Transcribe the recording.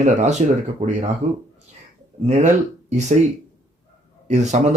ராசியில் இருக்கக்கூடிய ராகு நிழல், இசை இது சம்மந்த.